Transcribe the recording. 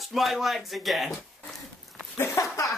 My legs again.